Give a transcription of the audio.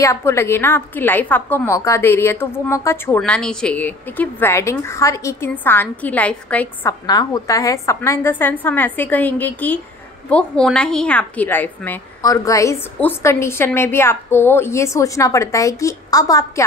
आपको लगे ना आपकी लाइफ आपको मौका दे रही है तो वो मौका छोड़ना नहीं चाहिए। देखिए, वेडिंग हर एक इंसान की लाइफ का एक सपना होता है। सपना in the sense हम ऐसे कहेंगे कि वो होना ही है आपकी लाइफ में। और गाइज उस कंडीशन में भी आपको ये सोचना पड़ता है कि अब आप क्या